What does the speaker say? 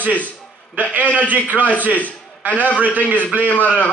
The energy crisis, and everything is blamed.